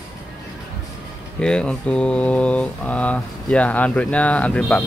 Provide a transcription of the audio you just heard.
Oke, untuk ya Androidnya Android 14.